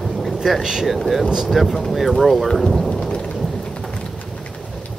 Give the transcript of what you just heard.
Look at that shit. That's definitely a roller.